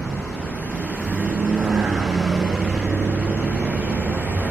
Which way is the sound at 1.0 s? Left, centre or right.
Right.